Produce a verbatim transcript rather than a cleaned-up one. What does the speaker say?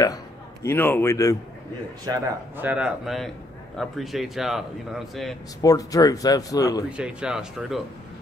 Yeah, you know what we do. Yeah, shout out. Shout out, man. I appreciate y'all. You know what I'm saying? Support the troops, absolutely. I appreciate y'all straight up.